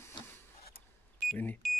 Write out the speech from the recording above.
Quindi.